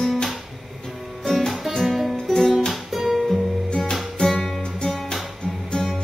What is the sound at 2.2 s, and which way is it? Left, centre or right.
Music, centre.